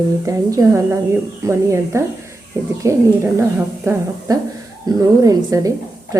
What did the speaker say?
Thank you, I love you money ಅಂತ ಇದಕ್ಕೆ ನೀರನ್ನು ಹಾಕ್ತಾ ಹಾಕ್ತಾ 108 ಸರಿ.